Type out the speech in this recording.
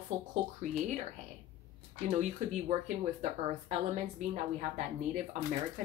Co-creator, hey. You know, you could be working with the earth elements, being that we have that Native American.